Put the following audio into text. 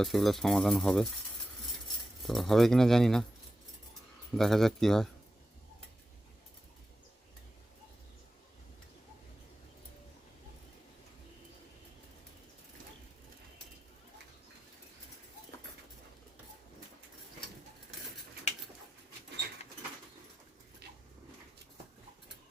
সেগুলো সমাধান হবে। তো হবে কিনা জানি না, দেখা যাক কী হয়।